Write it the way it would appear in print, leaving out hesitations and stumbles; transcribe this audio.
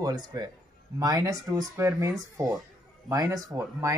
Whole square minus 2 square means 4, minus 4.